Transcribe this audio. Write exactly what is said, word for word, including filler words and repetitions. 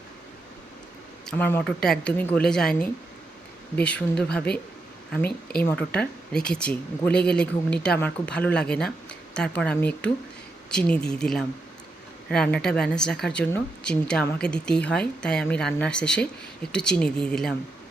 আমার মটরটা একদমই গলে যায়নি, বেশ সুন্দরভাবে আমি এই মটরটা রেখেছি। গলে গেলে ঘুগনিটা আমার খুব ভালো লাগে না। তারপর আমি একটু চিনি দিয়ে দিলাম। রান্নাটা ব্যালেন্স রাখার জন্য চিনিটা আমাকে দিতেই হয়, তাই আমি রান্নার শেষে একটু চিনি দিয়ে দিলাম।